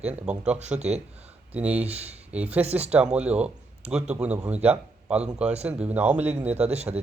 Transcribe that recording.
এবং টকশোতে তিনি এই ফ্যাসিস্ট আমলেও গুরুত্বপূর্ণ ভূমিকা পালন করেছেন। বিভিন্ন আওয়ামী লীগ নেতাদের সাথে।